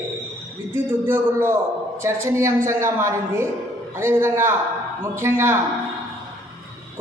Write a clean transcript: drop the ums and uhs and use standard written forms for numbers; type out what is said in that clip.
విద్యుత్ ఉద్యోగుల్లో చర్చనీయాంశంగా మారింది. అదేవిధంగా ముఖ్యంగా.